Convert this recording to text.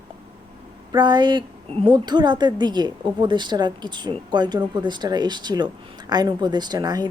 প্রায় মধ্যরাতের দিকে উপদেষ্টারা কয়েকজন উপদেষ্টারা এসছিল, আইন উপদেষ্টা নাহিদ।